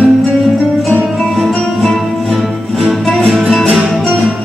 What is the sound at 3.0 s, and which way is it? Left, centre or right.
Music, centre.